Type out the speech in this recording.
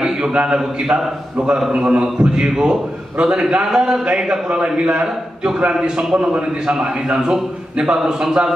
यो गाँजाको किताब लोकार्पण गर्न खोजिएको हो र चाहिँ गाँजा र गाईका कुरालाई मिलाएर त्यो क्रान्ति सम्पन्न गर्ने दिशामा हामी जान्छौँ। नेपालको सञ्चार।